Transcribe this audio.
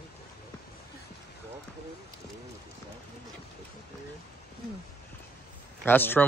That's from.